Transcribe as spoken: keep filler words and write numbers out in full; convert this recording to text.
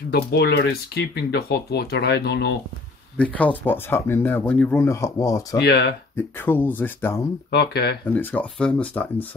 The boiler is keeping the hot water, I don't know. Because what's happening there, when you run the hot water, Yeah. it cools this down, Okay. and it's got a thermostat inside.